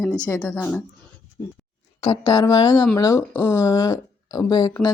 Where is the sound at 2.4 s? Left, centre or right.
Left.